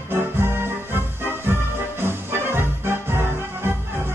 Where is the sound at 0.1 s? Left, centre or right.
Right.